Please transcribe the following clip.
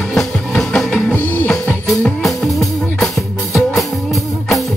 你来自绿荫，却能证明。